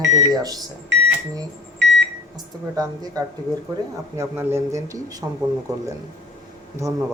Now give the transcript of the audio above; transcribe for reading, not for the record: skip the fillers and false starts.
বেরিয়ে আসছে। আপনি আস্তে করে টান দিয়ে কার্ডটি বের করে আপনি আপনার লেনদেনটি সম্পন্ন করলেন। ধন্যবাদ।